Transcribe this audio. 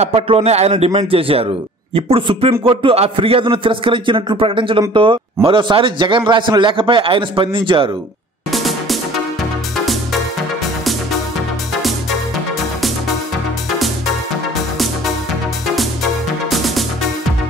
అప్పట్లోనే ఆయన డిమాండ్ చేశారు. ఇప్పుడు సుప్రీంకోర్టు ఆ ఫిర్యాదును తిరస్కరించినట్లు ప్రకటించడంతో మరోసారి జగన్ రాసిన లేఖపై ఆయన స్పందించారు.